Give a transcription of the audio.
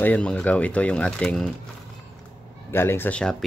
Ayun mga gaw, ito yung ating galing sa Shopee.